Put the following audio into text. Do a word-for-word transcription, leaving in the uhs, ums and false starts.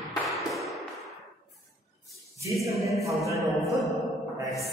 These contain thousand of eggs.